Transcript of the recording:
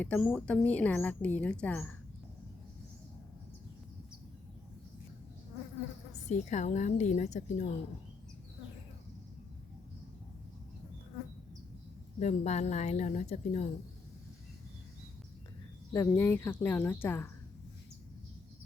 ตะมุตะมิน่ารักดีเนาะจ้ะ สีขาวงามดีเนาะจ้ะพี่น้อง เริ่มบานหลายแล้วเนาะจ้ะพี่น้อง เริ่มใหญ่คักแล้วเนาะจ้ะ